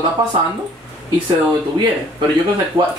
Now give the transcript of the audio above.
Está pasando y sé de dónde tú vienes. Pero yo quiero saber.